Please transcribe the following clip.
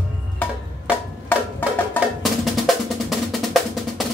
(no speech)